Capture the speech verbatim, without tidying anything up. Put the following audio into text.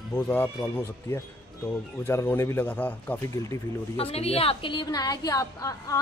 बहुत ज़्यादा प्रॉब्लम हो सकती है। तो वो बेचारा रोने भी लगा था, काफ़ी गिल्टी फील हो रही है। हमने भी ये आपके लिए बनाया कि आप आ,